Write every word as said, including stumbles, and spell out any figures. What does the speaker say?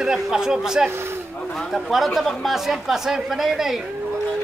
Pasopsek. Ta parata bak masien paseng penai.